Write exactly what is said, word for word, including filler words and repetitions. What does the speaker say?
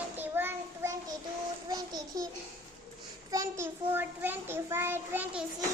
Twenty one, twenty two, twenty three, twenty four, twenty five, twenty six.